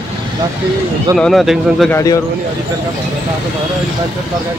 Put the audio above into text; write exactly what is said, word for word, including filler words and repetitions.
लास्टै हुन्छ होइन, देख्न सक्नुहुन्छ गाडीहरू पनि अलिक बेलुका भएर तातो भएर अहिले मान्छेहरू तरकारी।